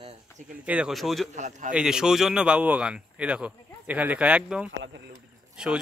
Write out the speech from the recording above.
এই দেখো এই যে সৌজন্য বাবু বাগান, এই দেখো এখানে লেখা একদম।